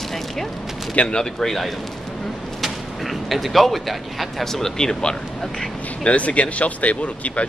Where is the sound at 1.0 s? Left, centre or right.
Centre.